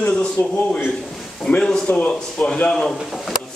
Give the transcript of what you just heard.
Не заслуговують, милостиво споглянув на